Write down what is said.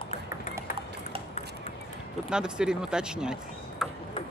Тут надо все время уточнять.